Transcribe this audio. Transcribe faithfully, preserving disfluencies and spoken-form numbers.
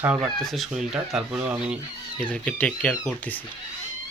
খারাপ লাগতেছে শরীরটা, তারপরেও আমি এদেরকে টেক কেয়ার করতেছি।